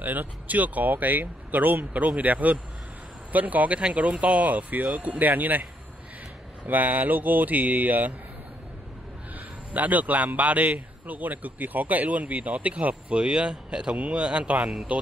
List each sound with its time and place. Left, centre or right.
0.0 s a man's voice: right
6.7 s a man's voice: right
9.8 s a man's voice: right